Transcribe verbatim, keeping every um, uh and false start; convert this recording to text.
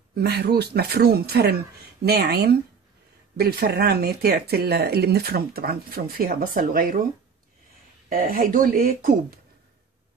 مهروس مفروم فرم ناعم بالفرامة تاعت اللي بنفرم، طبعا بنفرم فيها بصل وغيره. هيدول إيه كوب.